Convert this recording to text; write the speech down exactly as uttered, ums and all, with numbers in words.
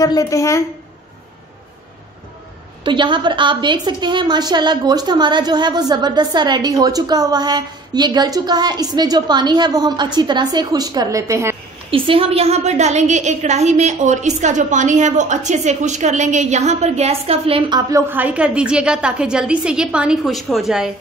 कर लेते हैं। तो यहाँ पर आप देख सकते हैं माशाल्लाह गोश्त हमारा जो है वो ज़बरदस्त सा रेडी हो चुका हुआ है, ये गल चुका है। इसमें जो पानी है वो हम अच्छी तरह से खुश्क कर लेते हैं। इसे हम यहाँ पर डालेंगे एक कढ़ाई में और इसका जो पानी है वो अच्छे से खुश्क कर लेंगे। यहाँ पर गैस का फ्लेम आप लोग हाई कर दीजिएगा ताकि जल्दी से ये पानी खुश्क हो जाए।